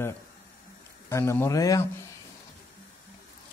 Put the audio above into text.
Anna Morrea.